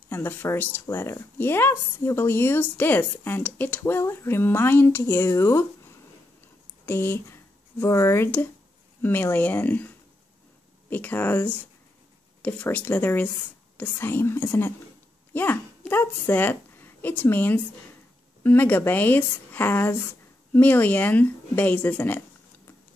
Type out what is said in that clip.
In the first letter. Yes, you will use this and it will remind you the word million because the first letter is the same, isn't it? Yeah, that's it. It means megabase has million bases in it.